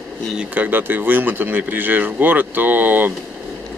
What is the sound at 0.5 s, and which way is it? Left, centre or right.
Speech, right.